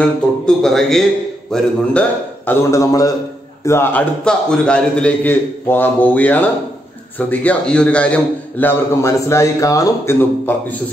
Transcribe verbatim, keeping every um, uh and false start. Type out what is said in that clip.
തൊട്ടു പിറകെ വരുന്നുണ്ട്. അതുകൊണ്ട് നമ്മൾ ഇതാ അടുത്ത ഒരു കാര്യത്തിലേക്ക് പോകാൻ പോവുകയാണ്. ശ്രദ്ധിക്കുക, ഈ ഒരു കാര്യം എല്ലാവർക്കും മനസ്സിലായി കാണും എന്ന് വിശ്വസിക്കുന്നു.